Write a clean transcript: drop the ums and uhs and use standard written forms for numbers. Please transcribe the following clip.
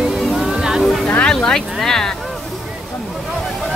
I liked that.